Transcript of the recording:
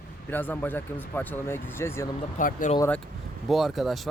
Birazdan bacaklarımızı parçalamaya gideceğiz. Yanımda partner olarak bu arkadaş var.